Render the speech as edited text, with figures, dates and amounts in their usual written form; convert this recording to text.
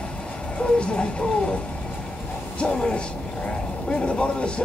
Please let me go. 2 minutes. We're to the bottom of the